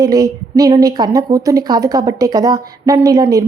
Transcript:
నేను నీ కన్న కూతుర్ని కాదు కాబట్టే కదా నన్ను ఇలా.